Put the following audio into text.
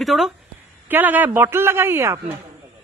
तोड़ो। क्या लगाया? बॉटल लगाई है आपने?